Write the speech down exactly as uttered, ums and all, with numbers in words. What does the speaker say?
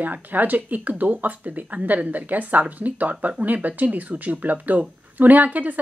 आखेआ जे इक दो हफ्ते दे अंदर अंदर गै सार्वजनिक तौर पर उनें बच्चें दी सूची उपलब्ध होग। उनें आखेआ जे।